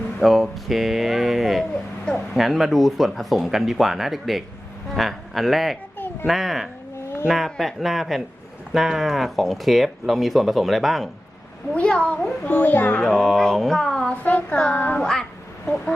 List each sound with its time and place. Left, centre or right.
0.2 s speech: centre
1.7 s a sound: centre
2.3 s speech: centre
11.7 s child singing: centre
12.5 s speech: left
13.0 s speech: centre
14.1 s child singing: left
14.9 s speech: centre